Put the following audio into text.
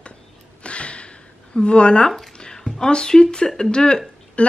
Voilà. Ensuite, de